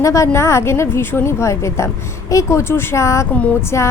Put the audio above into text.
বান্না আগে না ভীষণই ভয় পেতাম। এই কচুর শাক, মোচা।